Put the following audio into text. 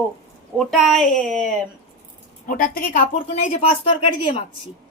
ওটার থেকে কাপড় কিনে যে পাঁচ তরকারি দিয়ে মাখছি।